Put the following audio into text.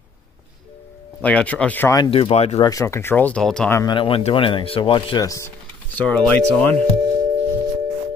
Like I was trying to do bi-directional controls the whole time and it wouldn't do anything. So watch this. So our lights on.